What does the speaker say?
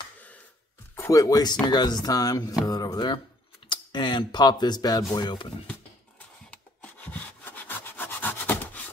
Quit wasting your guys' time. Throw that over there. And pop this bad boy open.